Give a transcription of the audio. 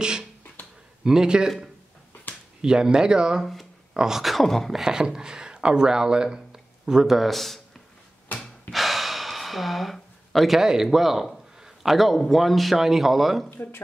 Nickit, Yanmega, oh, come on, man. A Rowlet, reverse. Wow. Okay, well, I got one shiny holo.